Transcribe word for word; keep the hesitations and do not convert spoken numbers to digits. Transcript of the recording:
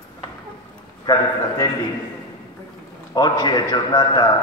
Cari fratelli, oggi è giornata